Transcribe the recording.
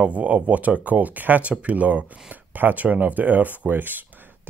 Of what are called caterpillar pattern of the earthquakes.